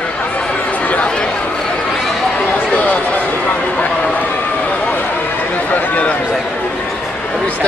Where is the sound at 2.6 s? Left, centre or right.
Left.